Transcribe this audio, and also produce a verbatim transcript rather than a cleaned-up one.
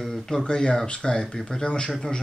Только я в скайпе, потому что это нужно.